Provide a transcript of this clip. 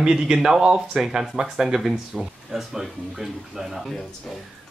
Mir die genau aufzählen kannst, Max, dann gewinnst du. Erstmal googeln, du kleiner. Okay, let's go.